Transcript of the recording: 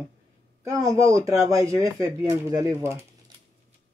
Quand on va au travail, je vais faire bien, vous allez voir.